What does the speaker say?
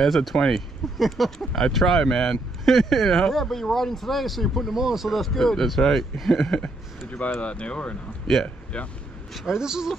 That's a 20. I try, man. You know? Yeah, but you're riding today, so you're putting them on, so that's good. That's right. Did you buy that new or no? Yeah. Yeah. All right, this is the